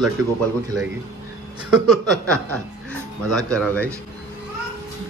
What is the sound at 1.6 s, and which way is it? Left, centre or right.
Speech, centre.